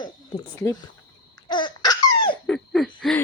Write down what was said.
Let's sleep.